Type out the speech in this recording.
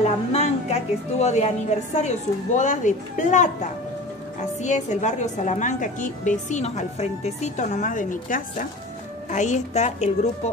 Salamanca, que estuvo de aniversario, sus bodas de plata. Así es, el barrio Salamanca, aquí vecinos al frentecito nomás de mi casa. Ahí está el grupo.